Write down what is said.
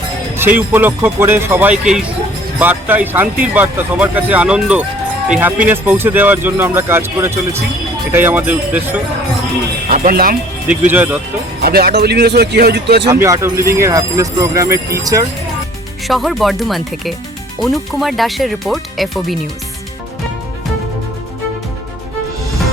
সেই উপলক্ষ করে সবাইকে এই বার্তা, এই শান্তির বার্তা, সবার কাছে আনন্দ, এই হ্যাপিনেস পৌঁছে দেওয়ার জন্য আমরা কাজ করে চলেছি। এটাই আমাদের উদ্দেশ্য। আপনার নাম? দিগ্বিজয় দত্ত। আপনি art of living এর সঙ্গে কীভাবে যুক্ত আছেন? আমি art of living এর হ্যাপিনেস প্রোগ্রামের টিচার। শহর বর্ধমান থেকে অনুপ কুমার দাসের report, FOB news.